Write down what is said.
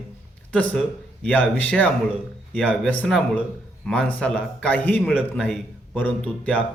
तसं या विषयामुळं, या व्यसनामुळं माणसाला काही मिळत नाही, परंतु त्या.